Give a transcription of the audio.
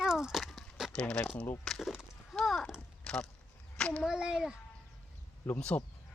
เพลงอะไรของลูก พ่อ ครับ ผมอะไรล่ะ หลุมศพ